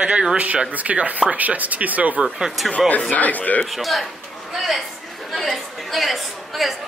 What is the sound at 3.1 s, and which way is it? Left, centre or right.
Speech, left.